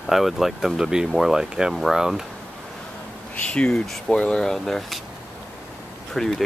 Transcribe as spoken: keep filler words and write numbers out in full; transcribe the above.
I would like them to be more like M round. Huge spoiler on there. Pretty ridiculous.